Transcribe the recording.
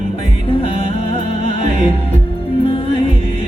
ไปได้ ไม่